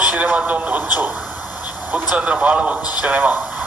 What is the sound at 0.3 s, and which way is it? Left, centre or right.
Speech, centre.